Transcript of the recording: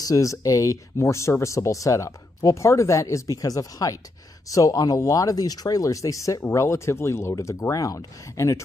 Is a more serviceable setup? Well, part of that is because of height. So on a lot of these trailers, they sit relatively low to the ground, and a